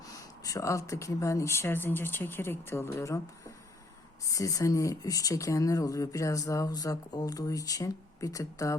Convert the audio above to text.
Şu alttakini ben ikişer zincir çekerek de alıyorum. Siz hani 3 çekenler oluyor. Biraz daha uzak olduğu için bir tık daha.